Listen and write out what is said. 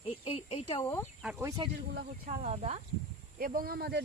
এইটাও, আর ওই সাইডের গুলো হচ্ছে আলাদা। এবং আমাদের।